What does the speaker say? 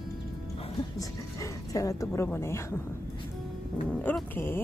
제가 또 물어보네요. 이렇게.